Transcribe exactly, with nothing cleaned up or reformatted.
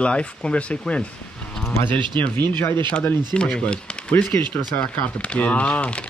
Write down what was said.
Lá e conversei com eles. Ah. Mas eles tinham vindo já e deixado ali em cima Sim. as coisas. Por isso que eles trouxeram a carta, porque Ah. eles.